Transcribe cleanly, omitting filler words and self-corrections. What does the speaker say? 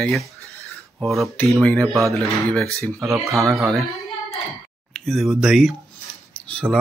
ये, और अब 3 महीने बाद लगेगी वैक्सीन। और अब खाना खा रहे हैं। ये देखो दही, सलाद।